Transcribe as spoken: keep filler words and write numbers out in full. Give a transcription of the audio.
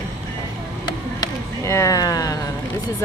Yeah, this is